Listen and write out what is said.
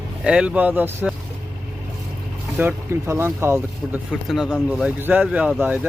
Elba Adası 4 gün falan kaldık burada fırtınadan dolayı. Güzel bir adaydı.